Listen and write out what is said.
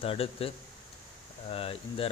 தடுத்து இந்த.